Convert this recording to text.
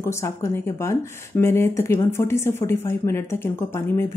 को साफ़ करने के बाद मैंने तकरीबन 40 से 45 मिनट तक इनको पानी में।